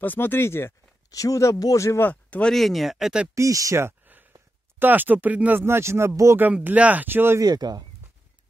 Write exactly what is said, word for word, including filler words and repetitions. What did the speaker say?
Посмотрите, чудо Божьего творения. Это пища, та, что предназначена Богом для человека.